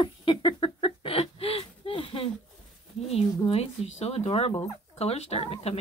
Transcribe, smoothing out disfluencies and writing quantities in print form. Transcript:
here. Hey, you guys, you're so adorable. Color's starting to come